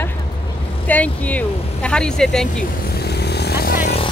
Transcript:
Thank you. And how do you say thank you? Asante.